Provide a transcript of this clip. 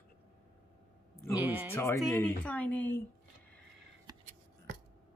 Oh, he's tiny. He's teeny tiny.